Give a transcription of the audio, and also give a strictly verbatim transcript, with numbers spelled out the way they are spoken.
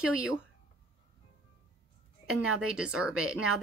Kill you. And now they deserve it. Now